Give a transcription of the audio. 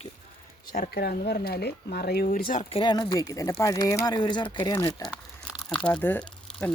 ശർക്കര എന്ന് പറഞ്ഞാൽ മറയൂർ ശർക്കരയാണ് ഉപയോഗിക്കുന്നത്. എന്റെ പഴയ മറയൂർ ശർക്കരയാണ് കേട്ടോ. അപ്പോൾ അത്.